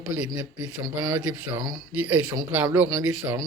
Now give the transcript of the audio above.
ผลิตในปี 2512 นี่ไอสงครามโลกครั้งที่สอง